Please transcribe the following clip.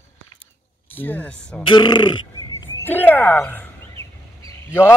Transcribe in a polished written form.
Yes. Grrr. Il y aura